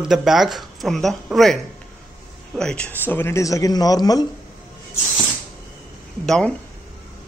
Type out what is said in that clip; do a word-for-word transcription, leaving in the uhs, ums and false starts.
The bag from the rain. Right, so when it is again normal, down.